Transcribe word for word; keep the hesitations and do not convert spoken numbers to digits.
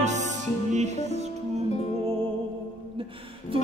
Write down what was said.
Cease to mourn.